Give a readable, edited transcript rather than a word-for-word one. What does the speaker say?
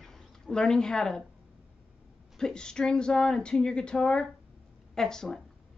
Learning how to put strings on and tune your guitar, excellent.